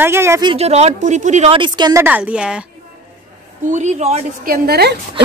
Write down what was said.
गया या फिर जो रॉड पूरी पूरी रॉड इसके अंदर डाल दिया है? पूरी रॉड इसके अंदर है।